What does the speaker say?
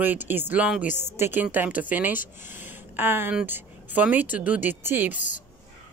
Braid is long, it's taking time to finish, and for me to do the tips.